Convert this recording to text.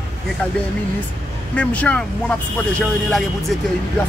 Gen k al dèyè minis. Menm jan mwen m ap sipòte Jean René Laguerre pou direktè imigrasyon.